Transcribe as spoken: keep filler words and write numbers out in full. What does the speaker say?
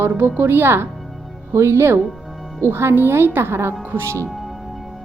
গর্ব করিয়া হইলেও উহা নিয়াই তাহারা খুশি।